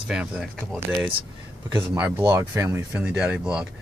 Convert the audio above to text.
Van for the next couple of days because of my blog, Family Friendly Daddy blog.